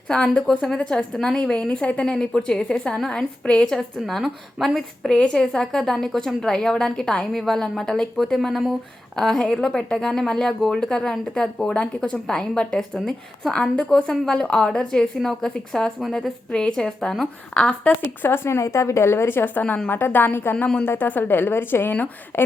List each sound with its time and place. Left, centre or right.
0.1 s a woman's voice: centre
3.7 s a woman's voice: centre
18.2 s a woman's voice: left